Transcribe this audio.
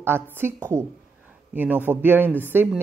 Atiku, you know, for bearing the same name.